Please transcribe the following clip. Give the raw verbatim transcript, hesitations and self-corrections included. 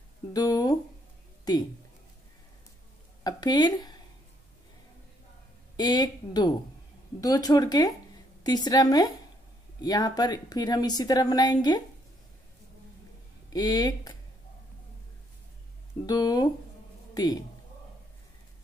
दो, तीन। अब फिर एक, दो, दो छोड़ के तीसरा में यहाँ पर फिर हम इसी तरह बनाएंगे, एक, दो, तीन।